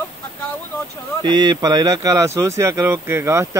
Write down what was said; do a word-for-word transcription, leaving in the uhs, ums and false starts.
A cada uno ocho dólares. Y para ir a Cara Sucia creo que gasta.